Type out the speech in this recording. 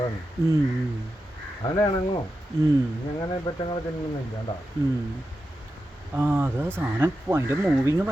അങ്ങനെ ഇണങ്ങും. ഇനി അങ്ങനെ പറ്റങ്ങൾ തിന്നുന്നില്ല കേട്ടോ. ആ, അതാ സാധനം അതിന്റെ മൂവിങ്.